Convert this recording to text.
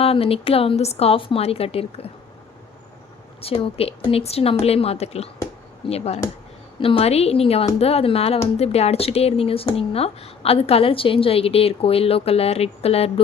அந்த நெக்கில் வந்து ஸ்கார்ஃப் மாதிரி கட்டியிருக்கு. சரி, ஓகே, நெக்ஸ்ட்டு நம்மளே மாற்றிக்கலாம். இங்கே பாருங்கள், இந்த மாதிரி நீங்கள் வந்து அது மேலே வந்து இப்படி அடிச்சுட்டே இருந்தீங்கன்னு சொன்னீங்கன்னா அது கலர் சேஞ்ச் ஆகிக்கிட்டே இருக்கும். Yellow colour, red colour, blue.